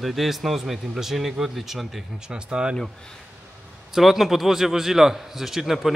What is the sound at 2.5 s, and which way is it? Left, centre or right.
Speech, centre.